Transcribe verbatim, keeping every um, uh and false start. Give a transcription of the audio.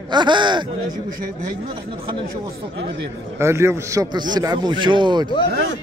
نجيبوا شي بهيمات، إحنا دخلنا نشوفوا السوق كيف داير. اليوم السوق السلعة موجود.